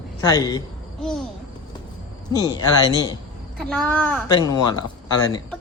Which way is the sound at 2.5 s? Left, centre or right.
Centre.